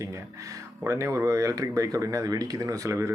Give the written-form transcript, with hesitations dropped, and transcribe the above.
உடனே ஒரு electric bike அப்படின்னா அது வெடிக்குதுன்னு சில பேர்.